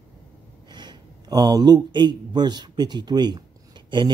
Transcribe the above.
Luke 8, verse 53. And